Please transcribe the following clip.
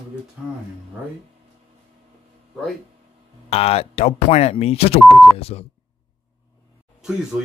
Have a good time, right? Right? Don't point at me. Shut your bitch ass up. Please leave.